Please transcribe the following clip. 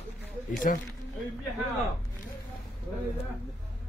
عيسى.